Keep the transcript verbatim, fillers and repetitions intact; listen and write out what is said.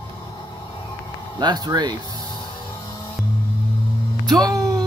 Last race. Two!